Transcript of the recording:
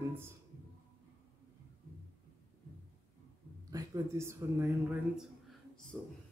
I got this for 9 rand. So.